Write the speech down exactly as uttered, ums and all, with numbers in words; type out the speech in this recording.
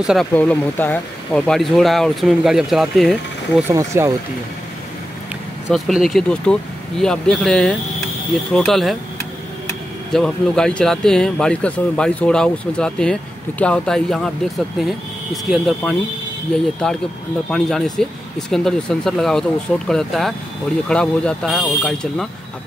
सारा प्रॉब्लम होता है और बारिश हो रहा है और उसमें भी गाड़ी आप चलाते हैं तो वो समस्या होती है। सबसे पहले देखिए दोस्तों, ये आप देख रहे हैं ये थ्रोटल है। जब हम लोग गाड़ी चलाते हैं, बारिश का समय बारिश हो रहा हो उसमें चलाते हैं तो क्या होता है, यहाँ आप देख सकते हैं इसके अंदर पानी, ये ये तार के अंदर पानी जाने से इसके अंदर जो सेंसर लगा होता है वो शॉर्ट कर जाता है और ये ख़राब हो जाता है और गाड़ी चलना।